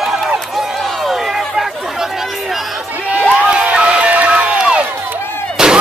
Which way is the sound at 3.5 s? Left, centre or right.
Centre.